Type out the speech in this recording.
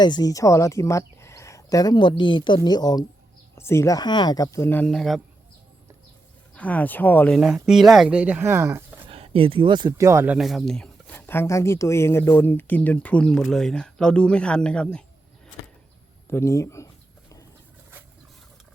ได้สี่ช่อแล้วที่มัด แต่ทั้งหมดนี้ต้นนี้ออก สี่ละห้ากับตัวนั้นนะครับ ห้าช่อเลยนะปีแรกได้ห้า นี่ถือว่าสุดยอดแล้วนะครับนี่ทั้งที่ตัวเองก็โดนกินจนพรุนหมดเลยนะเราดูไม่ทันนะครับนี่ ตัวนี้